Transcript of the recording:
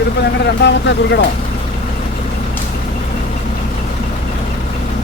ഇതിപ്പോൾ ഞങ്ങളുടെ രണ്ടാമത്തെ ദുർഘടമാണ്.